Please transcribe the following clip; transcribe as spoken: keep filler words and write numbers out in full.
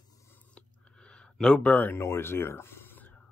No bearing noise either.